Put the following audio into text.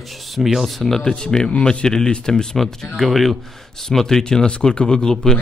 Смеялся над этими материалистами, говорил: смотрите, насколько вы глупы.